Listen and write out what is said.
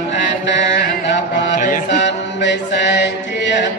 អនាថបរិស័ទវិសេសជា